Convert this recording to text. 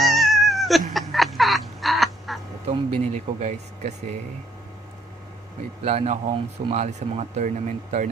Itong binili ko guys kasi may plano akong sumali sa mga tournament.